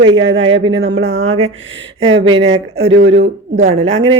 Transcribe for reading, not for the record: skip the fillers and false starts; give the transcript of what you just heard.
വയ്യാതായാൽ പിന്നെ നമ്മളാകെ പിന്നെ ഒരു ഇതാണല്ലോ. അങ്ങനെ.